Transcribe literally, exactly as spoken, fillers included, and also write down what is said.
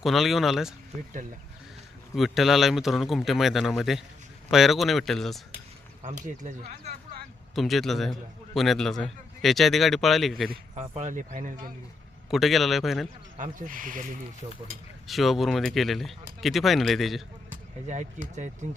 कोणाला घेऊन आलायस? विठ्ठलला. विठ्ठल आलाय मित्रांनो कुमठे मैदानामध्ये. पायरा कोण आहे विठ्ठलचाच? आमच्या इथलाच आहे. तुमच्या इथलाच आहे, पुण्यातलाच आहे. याच्या आधी गाडी पळाली का कधी? हा, पळाली, फायनल केली. कुठे गेलेला आहे फायनल? आमच्याच इथे गेलेली आहे शिवापूरला. शिवापूरमध्ये केलेले. किती फायनल आहे त्याचे? ह्याचे आहेत की तीन.